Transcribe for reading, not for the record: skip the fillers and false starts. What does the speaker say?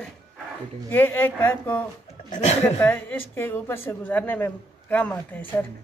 ये एक पाइप को दूसरे पाइप इसके ऊपर से गुजारने में काम आता है सर।